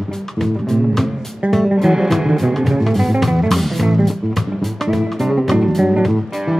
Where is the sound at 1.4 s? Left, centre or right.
Right.